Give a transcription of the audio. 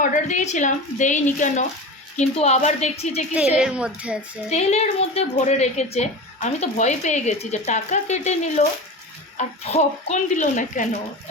Order দিয়েছিলাম, দেইনি কেন, কিন্তু আবার দেখছি যে কি তেলের মধ্যে আছে, তেলের মধ্যে ভরে রেখেছে। আমি তো ভয় পেয়ে গেছি যে টাকা কেটে নিল আর পপকর্ন দিল না কেন।